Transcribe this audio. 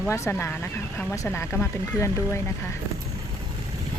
วาสนานะคะพังวาสนาก็มาเป็นเพื่อนด้วยนะคะ